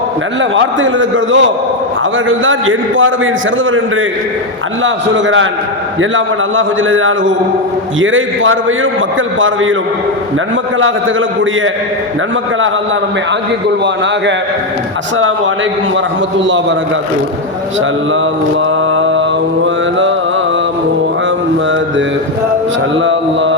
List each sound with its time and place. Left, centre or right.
0.5 s a man's voice: right
4.8 s a man's voice: right
16.4 s a man's voice: right
18.9 s mantra: right
23.0 s mantra: right